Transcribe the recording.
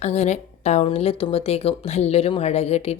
അങ്ങനെ ടൗണിലെത്തുമ്പോഴത്തേക്കും നല്ലൊരു മഴ.